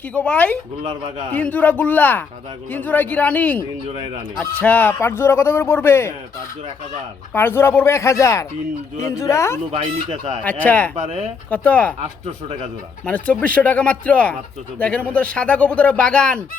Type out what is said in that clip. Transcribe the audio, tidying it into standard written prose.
কি গো ভাই? গোল্লার বাগান। তিন জোড়া গুল্লা। সাদা গোল্লার। তিন জোড়া কি রানিং? তিন জোড়াই রানিং। আচ্ছা, পাঁচ জোড়া কত করে পড়বে? হ্যাঁ, পাঁচ জোড়া 1000। পাঁচ জোড়া পড়বে 1000। তিন জোড়া। তিন জোড়া? কোনো ভাই নিতে চায়, একবারে কত? 800 টাকা জোড়া। মানে 2400 টাকা মাত্র। মাত্র 2400। দেখেন বন্ধুরা, সাদা কবুতরের বাগান।